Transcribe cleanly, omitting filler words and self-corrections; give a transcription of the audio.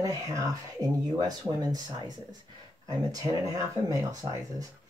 And a half in U.S. women's sizes. I'm a 10.5 in male sizes.